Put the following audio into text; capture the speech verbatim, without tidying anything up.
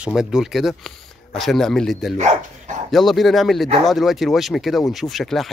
الرسومات دول كده عشان نعمل للدلوعه. يلا بينا نعمل للدلوعه دلوقتي الوشم كده ونشوف شكلها.